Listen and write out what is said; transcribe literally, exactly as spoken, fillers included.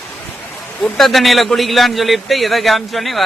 குட்டை தண்ணியில குளிக்கலாம்னு சொல்லிட்டு இதை காமிச்சோன்னே.